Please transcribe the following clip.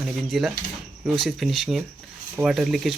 आणि भिंतीला व्यवस्थित फिनिशिंग येईल, वॉटर लिकेज.